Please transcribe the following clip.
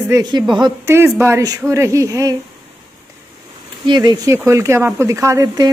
देखिए बहुत तेज बारिश हो रही है। ये देखिए खोल के हम आपको दिखा देते हैं।